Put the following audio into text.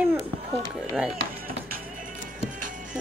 Poke it like.